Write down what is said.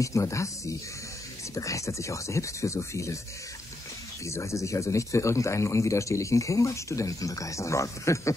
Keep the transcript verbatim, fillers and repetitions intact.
Nicht nur das, sie, sie begeistert sich auch selbst für so vieles. Wie soll sie sich also nicht für irgendeinen unwiderstehlichen Cambridge-Studenten begeistern?